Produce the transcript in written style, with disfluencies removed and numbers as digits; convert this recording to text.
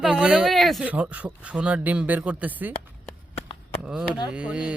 এই যে সোনার ডিম বের করতেছি। ওরে।